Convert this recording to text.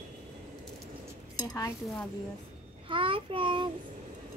Say hi to our viewers. Hi friends.